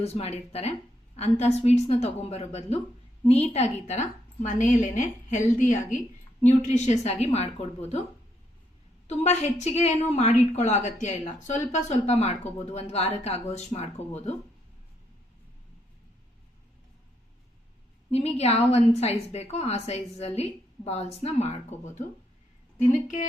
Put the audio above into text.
Use ಮಾಡಿರ್ತಾರೆ. ಅಂಥ ಸ್ವೀಟ್ಸ್ನ ತೊಗೊಂಬರೋ ಬದಲು ನೀಟಾಗಿ ಈ ಥರ ಮನೆಯಲ್ಲೇ ಹೆಲ್ದಿಯಾಗಿ ನ್ಯೂಟ್ರಿಷಿಯಸ್ ಆಗಿ ಮಾಡ್ಕೊಡ್ಬೋದು. ತುಂಬ ಹೆಚ್ಚಿಗೆ ಏನು ಮಾಡಿಟ್ಕೊಳ್ಳೋ ಅಗತ್ಯ ಇಲ್ಲ, ಸ್ವಲ್ಪ ಸ್ವಲ್ಪ ಮಾಡ್ಕೋಬೋದು, ಒಂದು ವಾರಕ್ಕೆ ಆಗೋಷ್ಟು ಮಾಡ್ಕೋಬೋದು. ನಿಮಗೆ ಯಾವ ಒಂದು ಸೈಜ್ ಬೇಕೋ ಆ ಸೈಜಲ್ಲಿ ಬಾಲ್ಸ್ನ ಮಾಡ್ಕೋಬೋದು. ದಿನಕ್ಕೆ.